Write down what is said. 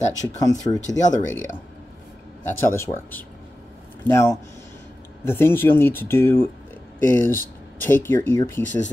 That should come through to the other radio. That's how this works. Now, the things you'll need to do is take your earpieces.